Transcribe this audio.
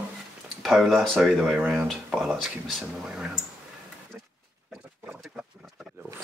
Polar, so either way around, but I like to keep them a similar way around.